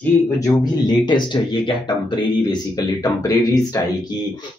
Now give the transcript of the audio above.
ये जो भी लेटेस्ट है, ये क्या है, temporary, basically temporary style की।